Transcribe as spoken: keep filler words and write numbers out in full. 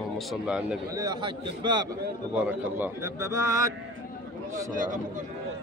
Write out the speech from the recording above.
اللهم صل على النبي. يا حاج دبابة. تبارك الله. دبابات. الصلاة على النبي.